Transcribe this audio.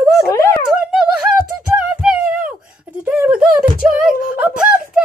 Welcome back to another How to Draw video! And today we're gonna be drawing a pumpkin.